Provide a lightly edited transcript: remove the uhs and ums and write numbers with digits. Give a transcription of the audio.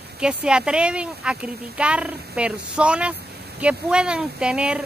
Que se atreven a criticar personas que puedan tener